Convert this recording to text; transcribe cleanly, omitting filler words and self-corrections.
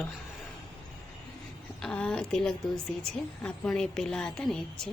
આ તિલક તુલસી છે. આ પણ એ પેલા હતા ને એ જ છે.